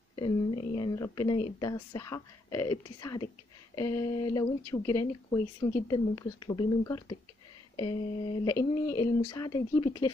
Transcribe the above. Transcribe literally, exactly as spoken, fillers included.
إن- يعني ربنا يديها الصحة، آه، بتساعدك. آه، لو انتي وجيرانك كويسين جدا ممكن تطلبي من جارتك، آه، لأن المساعدة دي بتلف.